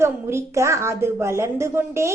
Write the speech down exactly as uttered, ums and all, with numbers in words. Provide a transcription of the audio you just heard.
முறிக்க அது வளர்ந்து கொண்டே.